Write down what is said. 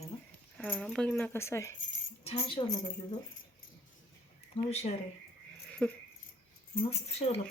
हां, बघ ना कसं आहे. छान शिवला का तिथं? हुशार आहे, मस्त शिवला.